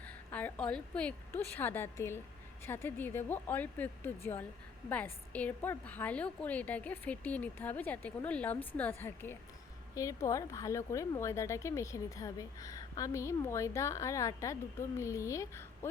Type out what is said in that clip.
আর অল্প একটু সাদা তেল, সাথে দিয়ে দেবো অল্প একটু জল। ব্যাস, এরপর ভালো করে এটাকে ফেটিয়ে নিতে হবে যাতে কোনো লাম্পস না থাকে। এরপর ভালো করে ময়দাটাকে মেখে নিতে হবে। আমি ময়দা আর আটা দুটো মিলিয়ে ওই